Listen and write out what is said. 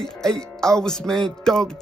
8 hours, man, dog.